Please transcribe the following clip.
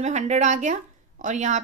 में 100 आ गया और यहाँ।